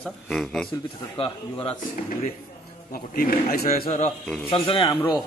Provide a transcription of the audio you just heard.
शिल्पी थिएटरका युवराज घिमिरे उहाँको टिम आइसकेको छ र सँगसँगै हाम्रो।